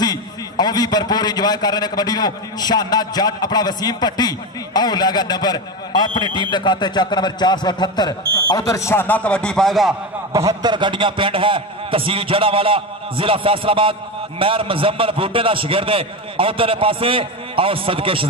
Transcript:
اوہ وی بھرپور انجوائے کر رہے نیں کبڈی نوں۔ شانہ جٹ، اپنا وسیم بھٹی، اوہ لے گیا نمبر اپنی ٹیم دے کھاتے، چک نمبر 478۔ اودھر شانہ کبڈی پائے گا۔ 72 گڈیاں پنڈ ہے، تحصیل جڑانوالہ، ضلع فیصل آباد، مہر مزمل بوٹے دا شاگرد ہے۔ اودھرلے پاسے آؤ صدقے۔